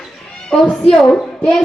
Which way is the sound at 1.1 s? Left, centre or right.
Left.